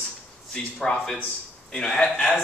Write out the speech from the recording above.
These prophets, you know, as